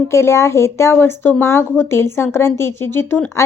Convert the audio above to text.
केल्या आहेत त्या वस्तू महाग होतील. संक्रांतीची जिथून.